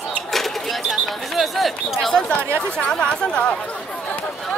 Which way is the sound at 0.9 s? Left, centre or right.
Centre.